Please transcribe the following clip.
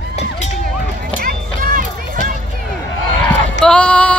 Oh!